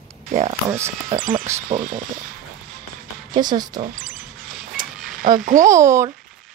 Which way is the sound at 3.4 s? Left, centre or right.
Centre.